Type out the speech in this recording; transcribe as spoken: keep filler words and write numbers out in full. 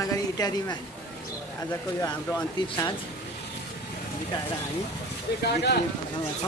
नगरी इटारीमा आजको यो हाम्रो अन्तिम साँझ बिताएर हामी निक्लिने छौँ।